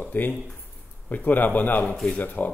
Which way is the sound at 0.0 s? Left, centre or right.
Left.